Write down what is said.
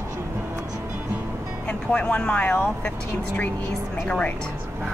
In 0.1 mile, 15th Street East, make a right.